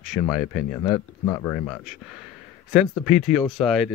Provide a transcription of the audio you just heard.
in my opinion. That's not very much. Since the PTO side